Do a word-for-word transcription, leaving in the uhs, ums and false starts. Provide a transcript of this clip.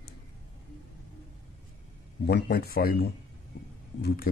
One point ફાઇવનું route.